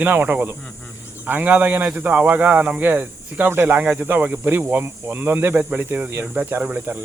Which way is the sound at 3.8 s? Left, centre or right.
Right.